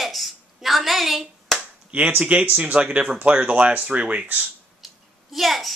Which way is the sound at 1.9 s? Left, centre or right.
Right.